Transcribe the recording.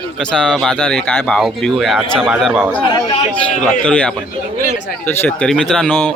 कसा बाजार आहे, काय भाव बिव आहे आजचा बाजार भावाचा, सुरुवात करूया आपण. तर शेतकरी मित्रांनो.